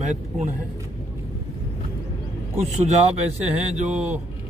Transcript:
महत्वपूर्ण है। कुछ सुझाव ऐसे हैं जो